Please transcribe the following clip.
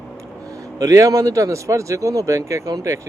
Riya money transfer যে কোনো bank অ্যাকাউন্টে একটি